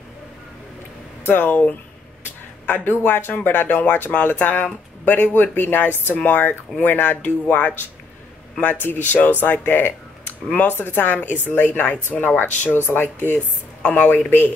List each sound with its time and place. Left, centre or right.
1.3 s speech: left
13.8 s speech: left